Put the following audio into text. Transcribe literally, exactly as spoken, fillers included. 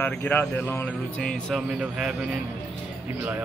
To get out that lonely routine, something end up happening, and you be like,